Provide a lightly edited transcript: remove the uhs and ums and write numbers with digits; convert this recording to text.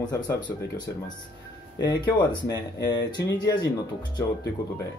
ンサルサービスを提供しております。今日はですね、チュニジア人の特徴ということで、